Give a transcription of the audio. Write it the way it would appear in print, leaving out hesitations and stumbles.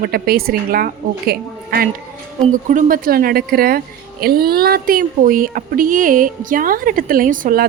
உங்கள்கிட்ட பேசுகிறீங்களா? Okay. And உங்கள் குடும்பத்தில் நடக்கிற எல்லாத்தையும் போய் அப்படியே யாரிடத்துலையும் சொல்லாத.